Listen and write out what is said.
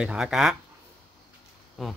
Thả cá.